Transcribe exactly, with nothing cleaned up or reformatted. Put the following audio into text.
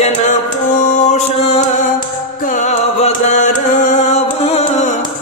పోష కావగరావా.